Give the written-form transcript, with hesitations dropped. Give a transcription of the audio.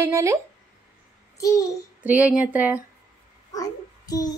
കഴിഞ്ഞാല് 3 കഴിഞ്ഞ എത്ര?